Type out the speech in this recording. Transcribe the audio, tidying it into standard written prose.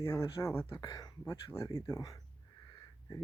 Я лежала так, бачила відео.